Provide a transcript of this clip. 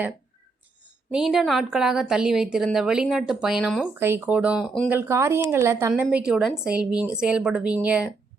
நீண்ட நாட்களாக தள்ளி வைத்திருந்த வெளிநாட்டு பயணமும் கைகூடும். உங்கள் காரியங்களில் தன்னம்பிக்கையுடன் செயல்படுவீங்க.